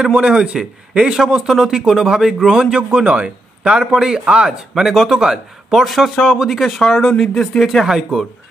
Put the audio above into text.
মনে হয়েছে এই সমস্ত নথি কোনোভাবেই গ্রহণযোগ্য নয়। তারপরেই আজ মানে গতকাল পর্ষদ সভাপতিকে সরানোর নির্দেশ দিয়েছে হাইকোর্ট।